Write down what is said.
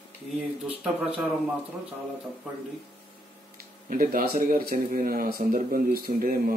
ఈ దుష్ట ప్రచారం మాత్రం చాలా తప్పండి. అంటే దాసరి గారు చనిపోయిన సందర్భం చూస్తుంటే.